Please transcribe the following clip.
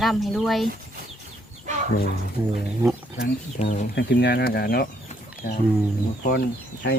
ร่ำให้รวย โดย เออเนาะ ทาง เจ้า ทางทีมงานเฮาก็เนาะ ก็ อวยพรให้